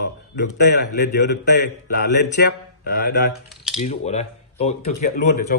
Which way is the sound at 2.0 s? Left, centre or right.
Left.